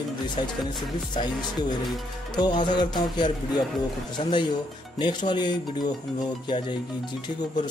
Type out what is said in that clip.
Resize करने से भी साइज इसकी वही रहेगी। तो आशा करता हूँ कि यार वीडियो आप लोगों को पसंद आई हो। नेक्स्ट वाली वीडियो हम लोगों की आ जाएगी GTA के ऊपर।